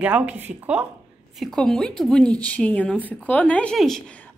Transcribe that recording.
Legal que ficou? Ficou muito bonitinho, não ficou, né, gente?